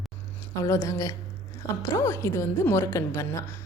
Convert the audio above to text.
அவ்வளோதாங்க. அப்புறம் இது வந்து மொரக்கன் பன்னா.